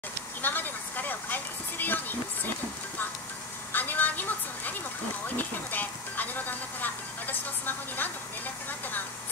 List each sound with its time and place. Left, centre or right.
0.4 s vehicle: left
3.7 s music: left
5.3 s speech: left
8.6 s a sound: left